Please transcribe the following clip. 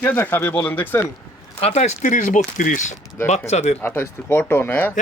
কে দেখাবে বলেন? দেখছেন 28, 30, 32 বাচ্চাদের। 28 কটন, হ্যাঁ।